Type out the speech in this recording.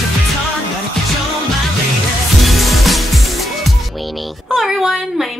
Weenie. Hello everyone, my name